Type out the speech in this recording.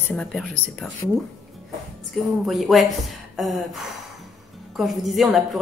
C'est ma paire, je sais pas où. Est-ce que vous me voyez? Ouais. Quand je vous disais, on n'a plus